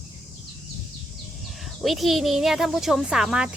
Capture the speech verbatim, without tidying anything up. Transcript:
วิธีนี้เนี่ยท่านผู้ชมสามารถ